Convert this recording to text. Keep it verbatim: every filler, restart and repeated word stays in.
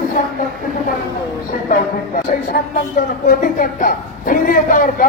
সন্তান কিছু সেই সম্মানজনক অধিকারটা ফিরিয়ে দেওয়ার।